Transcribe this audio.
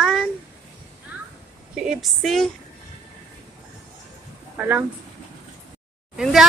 KFC. Walang. Hindi.